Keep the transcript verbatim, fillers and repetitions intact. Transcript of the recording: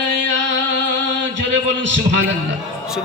জোরে বলুন সুবহানাল্লাহ।